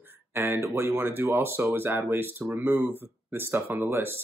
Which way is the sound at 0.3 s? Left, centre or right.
Right.